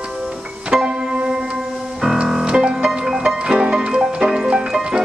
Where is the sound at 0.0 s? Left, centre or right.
Centre.